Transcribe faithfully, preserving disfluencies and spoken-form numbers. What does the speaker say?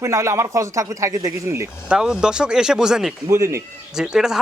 না হলে আমার খরচ থাকবে, থাকি দেখি শুনলি। তাও দর্শক এসে বুঝে নিক। বুঝে নিক। জি, এটা।